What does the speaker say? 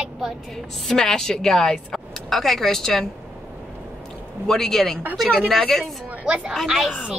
Button. Smash it, guys. Okay, Christian. What are you getting? Chicken nuggets? With icing.